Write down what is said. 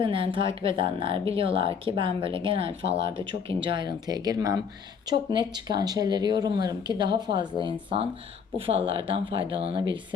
Yani takip edenler biliyorlar ki ben böyle genel fallarda çok ince ayrıntıya girmem. Çok net çıkan şeyleri yorumlarım ki daha fazla insan bu fallardan faydalanabilsin.